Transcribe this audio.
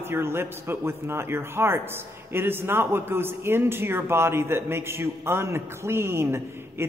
Your lips, but with not your hearts. It is not what goes into your body that makes you unclean. It